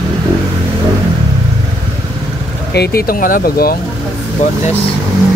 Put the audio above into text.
80 itong ano, bagong boneless.